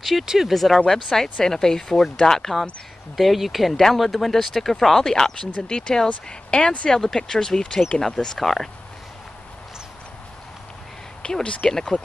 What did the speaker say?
You to visit our website, santafeford.com. There you can download the window sticker for all the options and details and see all the pictures we've taken of this car. Okay, we're just getting a quick